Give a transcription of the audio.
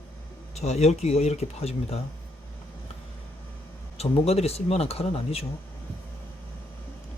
자, 여기가 이렇게 파집니다. 전문가들이 쓸만한 칼은 아니죠.